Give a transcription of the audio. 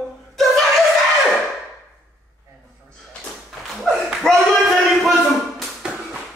The fuck is that? Bro, you ain't tell me you put some.